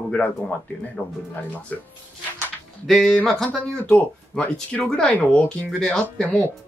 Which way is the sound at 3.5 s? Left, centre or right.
Left.